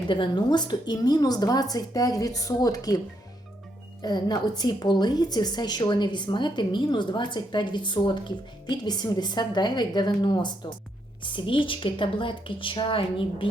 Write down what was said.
90 і мінус 25%. На оцій полиці все, що ви не візьмете, мінус 25% від 89,90. Свічки, таблетки чайні,